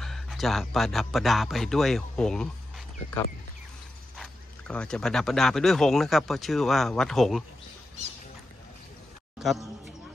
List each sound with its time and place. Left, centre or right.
0.0 s speech: centre
4.2 s speech: centre
9.4 s a man's voice: centre